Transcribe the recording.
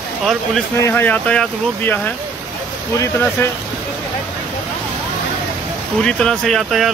और पुलिस ने यहाँ यातायात रोक दिया है। पूरी तरह से यातायात।